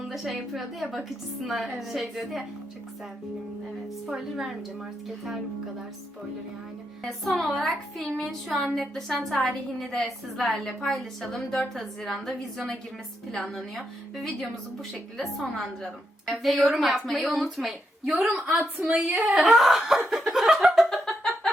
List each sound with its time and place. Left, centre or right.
0.1 s a woman's voice: centre
4.0 s a woman's voice: centre
7.3 s a woman's voice: centre
18.9 s a woman's voice: right
19.5 s a woman's voice: centre
20.1 s a sound: centre